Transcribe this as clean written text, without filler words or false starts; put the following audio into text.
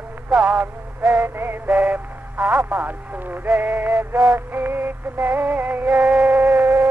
কণ্ঠে নিলে আমার সুরের রসিক মেয়ে।